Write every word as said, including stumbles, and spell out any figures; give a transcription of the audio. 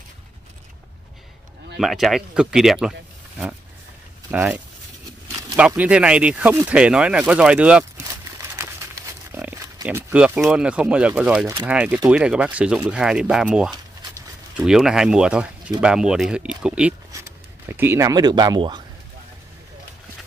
Mạ trái cực kỳ đẹp luôn. Đó. Đấy. Bọc như thế này thì không thể nói là có giòi được. Đấy, em cược luôn là không bao giờ có giòi được. Hai cái túi này các bác sử dụng được hai đến ba mùa. Chủ yếu là hai mùa thôi, chứ ba mùa thì cũng ít. Phải kỹ lắm mới được ba mùa.